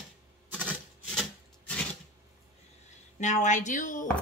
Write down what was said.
Now I do